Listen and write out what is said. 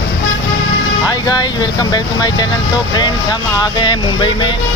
Hi guys, welcome back to my channel. तो friends, हम आ गए हैं मुंबई में।